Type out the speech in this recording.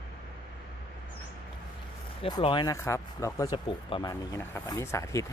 เรียบร้อยนะครับ เราก็จะปลูกประมาณนี้นะครับ อันนี้สาธิต